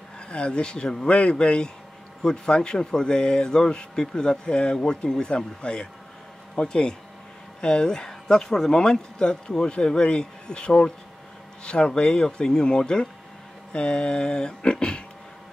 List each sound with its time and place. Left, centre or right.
0.3 s speech: left